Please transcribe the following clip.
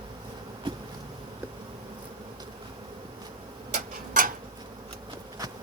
(no speech)